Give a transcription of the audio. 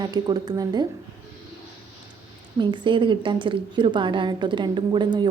ആക്കി കൊടുക്കുന്നുണ്ട്. മിക്സ് ചെയ്ത് കിട്ടാൻ ചെറിയൊരു പാടാണ് കേട്ടോ. ഇത് രണ്ടും കൂടെ ഒന്ന്.